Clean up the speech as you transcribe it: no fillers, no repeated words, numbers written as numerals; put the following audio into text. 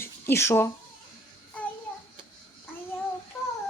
І що? А я упала.